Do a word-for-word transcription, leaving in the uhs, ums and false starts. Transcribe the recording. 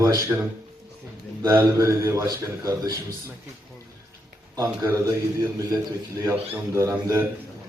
Başkanım, değerli belediye başkanı kardeşimiz, Ankara'da yedi yıl milletvekili yaptığım dönemde.